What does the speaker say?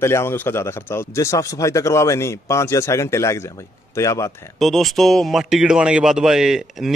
ले आवेंगे उसका ज्यादा खर्चा हो। जे साफ सफाई तक करवावे नहीं 5 या 6 घंटे लग जाए भाई, तो यह बात है। तो दोस्तों माटी गिड़वाने के बाद भाई।